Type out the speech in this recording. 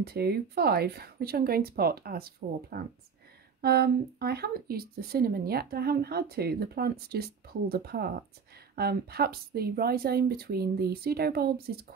2, 5, which I'm going to pot as 4 plants. I haven't used the cinnamon yet. I haven't had to. The plant's just pulled apart. Perhaps the rhizome between the pseudobulbs is